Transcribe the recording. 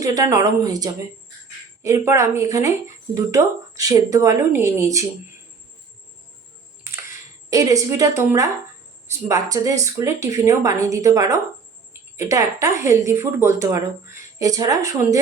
এটা নরম হয়ে যাবে। এরপর আমি এখানে দুটো সেদ্ধ আলু নিয়ে নিয়েছি। এই রেসিপিটা তোমরা বাচ্চাদের স্কুলে টিফিনেও বানিয়ে দিতে পারো। এটা একটা হেলদি ফুড বলতে পারো। এছাড়া সন্ধে।